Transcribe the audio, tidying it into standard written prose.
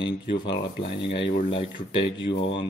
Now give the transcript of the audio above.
Thank you for applying. I would like to take you on.